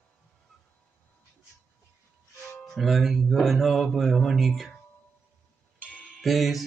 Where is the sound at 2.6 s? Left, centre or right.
Centre.